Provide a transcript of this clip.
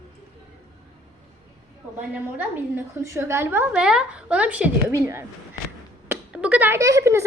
Babaannem oradan birine konuşuyor galiba veya ona bir şey diyor, bilmiyorum. Bu kadar da hepinize.